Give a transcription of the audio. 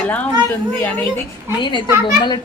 ఎలా ఉంటుంది అనేది నేనైతే బొమ్మల.